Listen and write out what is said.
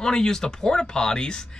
Want to use the porta potties.